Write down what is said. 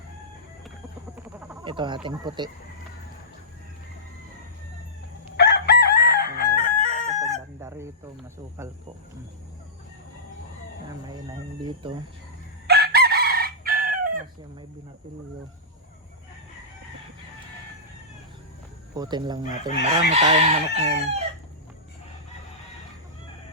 Ito ating puti. Ito banda rito, masukal po. May inahin dito. Kasi may binatilyo. Putin lang natin. Marami tayong manok ngayon.